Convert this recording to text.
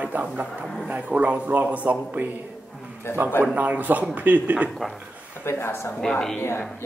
ตามหลักธรรมวินัยของเรารอก็2 ปี บางคนนานกว่า2 ปี ถ้าเป็นอาสังวาสเนี่ย